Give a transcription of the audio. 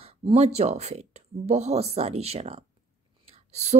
Much of it, बहुत सारी शराब। सो।